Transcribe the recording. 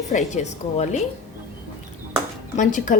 Fry చేసుకోవాలి. మంచి colour.